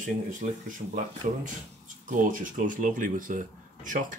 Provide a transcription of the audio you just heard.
Is licorice and blackcurrant. It's gorgeous, goes lovely with the chocolate.